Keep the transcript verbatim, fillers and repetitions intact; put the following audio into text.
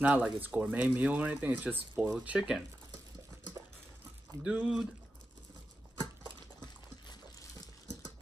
Not like it's gourmet meal or anything, it's just boiled chicken. Dude.